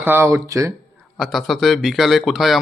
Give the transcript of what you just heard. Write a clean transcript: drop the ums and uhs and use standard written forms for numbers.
খাওয়া হচ্ছে, আর তার সাথে বিকালে কোথায়।